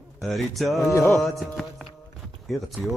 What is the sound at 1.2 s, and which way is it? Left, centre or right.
Music, centre.